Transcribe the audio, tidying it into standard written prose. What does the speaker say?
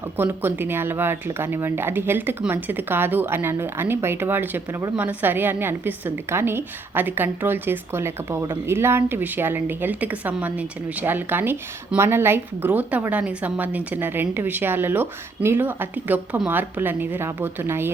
కొనుక్కొని తినే అలవాట్లు కానివ్వండి, అది హెల్త్కి మంచిది కాదు అని బయట వాళ్ళు చెప్పినప్పుడు మనం సరే అని అనిపిస్తుంది. కానీ అది కంట్రోల్ చేసుకోలేకపోవడం, ఇలాంటి విషయాలండి హెల్త్కి సంబంధించిన విషయాలు. కానీ మన లైఫ్ గ్రోత్ అవ్వడానికి సంబంధించిన రెండు విషయాలలో నీలో అతి గొప్ప మార్పులు అనేవి రాబోతున్నాయి.